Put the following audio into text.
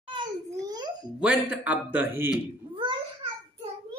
Went up the hill.